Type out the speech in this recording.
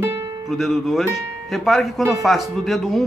Para o dedo 2. Repara que quando eu faço do dedo 1